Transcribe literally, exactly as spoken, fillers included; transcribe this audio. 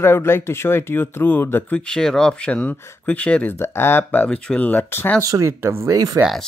I would like to show it to you through the Quick Share option. Quick Share is the app which will transfer it very fast.